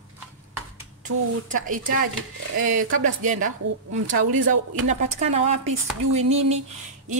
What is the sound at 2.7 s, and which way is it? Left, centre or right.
Speech, right.